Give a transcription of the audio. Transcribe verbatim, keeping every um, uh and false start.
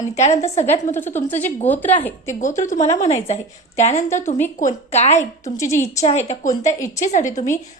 आणि त्यानंतर सगळ्यात महत्त्वाचं तुमचं जे गोत्र आहे ते गोत्र तुम्हाला म्हणायचं आहे. त्यानंतर तुम्ही कोण काय तुमची जी इच्छा आहे त्या कोणत्या इच्छेसाठी तुम्ही.